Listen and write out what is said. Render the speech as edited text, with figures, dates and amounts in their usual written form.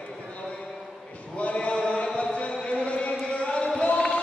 Aishwarya Rai Bachchan. Everybody give a round of applause.